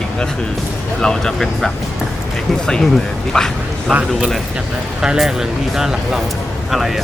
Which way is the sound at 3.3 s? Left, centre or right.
Centre.